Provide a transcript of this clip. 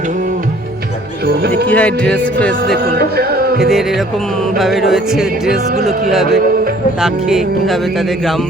যে কীভাবে dress fresh দেখুন, এদের এরকমভাবে রয়েছে ড্রেসগুলো, কীভাবে রাখে, কীভাবে তাদের গ্রাম।